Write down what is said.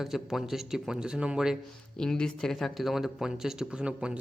থাকছে 50টি 50 নম্বরে, ইংলিশ থেকে থাকছে তোমাদের 50টি প্রশ্ন 50।